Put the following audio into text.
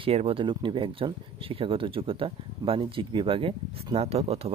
Cashier পদে লোক নিবে একজন। শিক্ষাগত যোগ্যতা বাণিজ্যিক বিভাগে স্নাতক অথবা।